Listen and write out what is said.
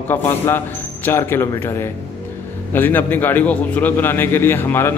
का फासला 4 किलोमीटर है। नाज़रीन, अपनी गाड़ी को खूबसूरत बनाने के लिए हमारा।